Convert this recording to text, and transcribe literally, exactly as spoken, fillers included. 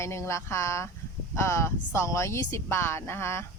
หนึ่งราคาเอ่อสองร้อยยี่สิบ บาทนะคะ